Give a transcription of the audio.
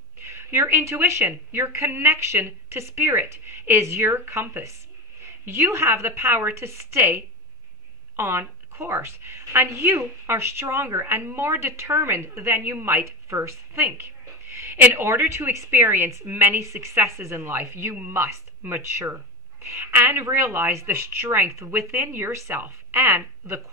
Your intuition, your connection to spirit is your compass. You have the power to stay on course, and you are stronger and more determined than you might first think. In order to experience many successes in life, you must mature and realize the strength within yourself and the